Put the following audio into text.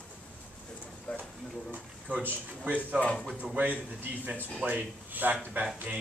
Back middle row. Coach, with the way that the defense played back-to-back games.